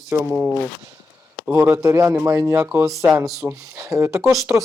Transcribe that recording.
Цьому воротаря немає ніякого сенсу. Також.